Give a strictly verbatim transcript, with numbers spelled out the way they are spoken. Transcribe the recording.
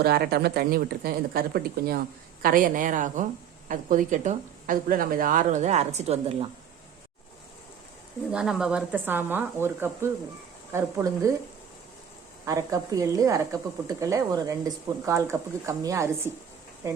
ஒரு அரை டம்ளர் தண்ணி விட்டுருக்கேன். இந்த கருப்பட்டி கொஞ்சம் கரைய நேரம் ஆகும், அது கொதிக்கட்டும். அதுக்குள்ளே நம்ம இதை ஆறுனதை அரைச்சிட்டு வந்துடலாம். இதுதான் நம்ம வறுத்த சாமான். ஒரு கப்பு கருப்புளுந்து, அரை கப்பு எள்ளு, அரை கப்பு பொட்டுக்கடலை, ஒரு ரெண்டு ஸ்பூன், கால் கப்புக்கு கம்மியாக அரிசி.